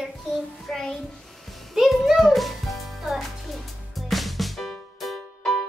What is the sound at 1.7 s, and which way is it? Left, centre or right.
Music, centre.